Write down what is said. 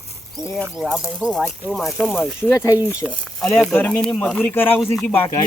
એ બુઆ ભાઈ, હું વાત કરું, મારે તો મરસું એ થઈ ગયું છે. અલ્યા, ગરમીની મજૂરી કરાવું છે કે બાકી?